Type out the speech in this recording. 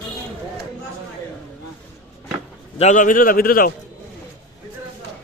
যাও যাও, ভিতরে যাও, ভিতরে যাও।